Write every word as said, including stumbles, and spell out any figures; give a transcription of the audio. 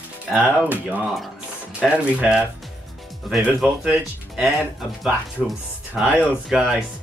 Oh yes. And we have Vivid Voltage and a Battle Styles, guys.